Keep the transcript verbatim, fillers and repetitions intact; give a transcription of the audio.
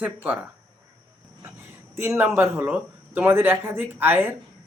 Save করা। তিন number হলো তোমাদের একাধিক আয়ের।